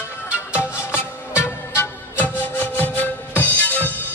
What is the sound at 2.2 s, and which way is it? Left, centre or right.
Music, left.